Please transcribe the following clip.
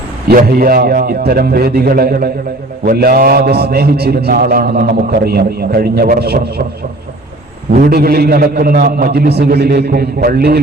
യഹ്യ ഇത്തരം വേദികളെ വല്ലാതെ സ്നേഹിച്ചിരുന്ന ആളാണെന്ന് നമുക്കറിയാം. കഴിഞ്ഞ വർഷം വീടുകളിൽ നടക്കുന്ന മജ്ലിസുകളിലേക്കും പള്ളിയിൽ